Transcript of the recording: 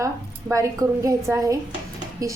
बारीक करून घ्यायचा आहे. ही.